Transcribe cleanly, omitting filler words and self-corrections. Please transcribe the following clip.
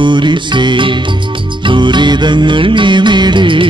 കുരിശേ ദുരിതങ്ങൾ ഇവിടെ.